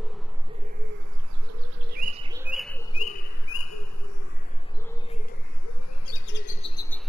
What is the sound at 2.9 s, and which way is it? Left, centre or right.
Bird, left.